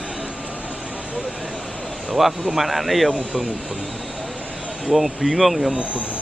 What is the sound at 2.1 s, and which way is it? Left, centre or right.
Speech, centre.